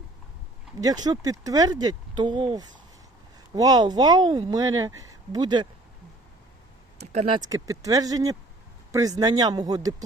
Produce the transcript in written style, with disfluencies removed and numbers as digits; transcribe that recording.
Якщо підтвердять, то вау-вау, у мене буде канадське підтвердження признання мого диплому.